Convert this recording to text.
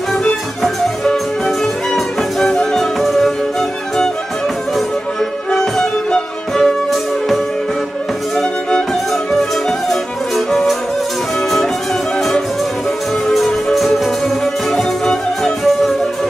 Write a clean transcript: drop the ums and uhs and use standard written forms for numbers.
(no speech)